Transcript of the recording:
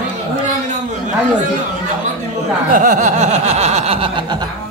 Hai người.